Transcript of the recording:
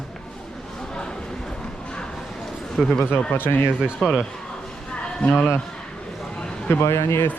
Tu chyba zaopatrzenie jest dość spore. No ale chyba ja nie jestem.